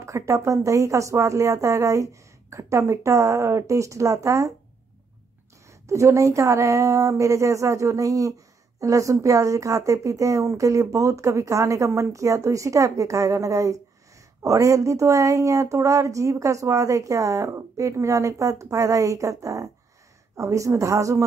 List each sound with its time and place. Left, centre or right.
0.0 s speech: right
5.7 s speech: right